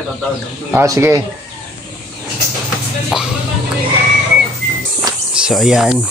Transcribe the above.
Ah, sige. So, ayan.